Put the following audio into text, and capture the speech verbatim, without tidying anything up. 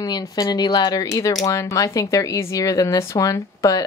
The infinity ladder, either one. I think they're easier than this one, but